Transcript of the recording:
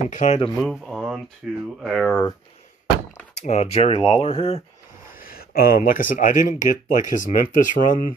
And kind of move on to our Jerry Lawler here. Like I said, I didn't get like his Memphis run.